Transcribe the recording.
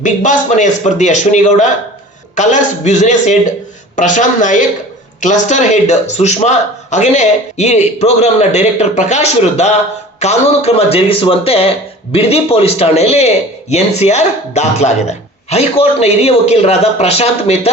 Big boss ಮನೆಯ ಸ್ಪರ್ಧಿ Ashwini Gowda, Colors business head Prashant Nayak, cluster head Sushma, ಹಾಗೆಯೇ ಈ ಪ್ರೋಗ್ರಾಂನ ಡೈರೆಕ್ಟರ್ ಪ್ರಕಾಶ್ ವಿರುದ್ಧ ಕಾನೂನು ಕ್ರಮ ಜರುಗಿಸುವಂತೆ ಬಿಡದಿ ಪೊಲೀಸ್ ಠಾಣೆಯಲ್ಲಿ ಎನ್ಸಿಆರ್ ದಾಖಲಾಗಿದೆ. ಹೈಕೋರ್ಟ್ನ ಹಿರಿಯ ವಕೀಲರಾದ ಪ್ರಶಾಂತ್ ಮೇತರ್.